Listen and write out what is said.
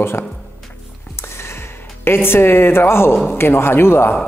Este trabajo que nos ayuda